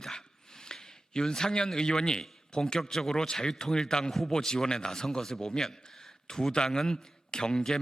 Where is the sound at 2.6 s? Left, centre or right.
Centre.